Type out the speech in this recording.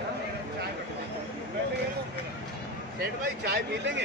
सेठ भाई चाय पी लेंगे।